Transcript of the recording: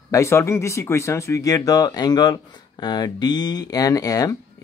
By solving these equations, we get the angle DNM.